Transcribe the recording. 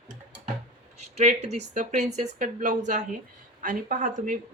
Straight दिसतं. Princess cut blouse आहे आणि पहा तुम्ही.